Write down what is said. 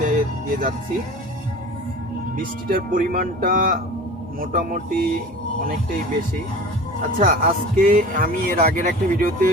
দিয়ে যাচ্ছি। বৃষ্টিটার পরিমাণটা মোটামুটি অনেকটাই বেশি। আচ্ছা, আজকে আমি এর আগের একটা ভিডিওতে